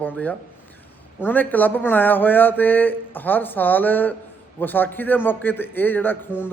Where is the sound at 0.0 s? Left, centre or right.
Centre.